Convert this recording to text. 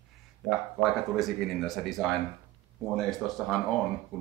Ja vaikka tulisikin, niin tässä design-huoneistossahan on, kun